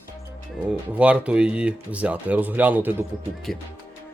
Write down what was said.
Варто її взяти, розглянути до покупки.